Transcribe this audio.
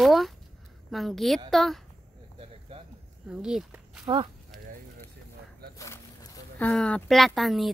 Oh, manguito. Manguito. Oh. Ah, platanito.